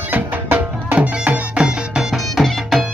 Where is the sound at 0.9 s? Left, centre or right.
Right.